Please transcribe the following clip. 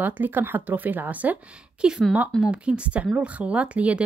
اللي كنحضروا فيه العصير، كيف ما ممكن تستعملوا الخلاط اليدوي.